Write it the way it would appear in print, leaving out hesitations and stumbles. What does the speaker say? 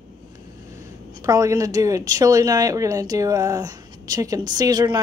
Probably going to do a chili night. We're going to do a chicken Caesar night.